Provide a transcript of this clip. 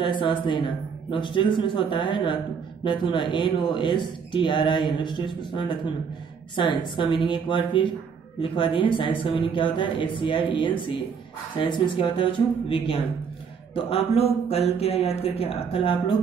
है सांस लेना। नोस्ट्रिल्स में होता है नथुना, NOSTRIL, nostrils में नथुना। साइंस का मीनिंग एक बार फिर लिखवा दिए। साइंस का मीनिंग क्या होता है? SCIENCE। Science में क्या होता है बच्चों? विज्ञान। तो आप लोग कल क्या याद करके, कल आप लोग।